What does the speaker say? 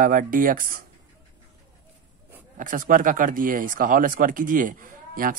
By dx x square का कर दिए, इसका होल स्क्वायर कीजिए, यहाँ।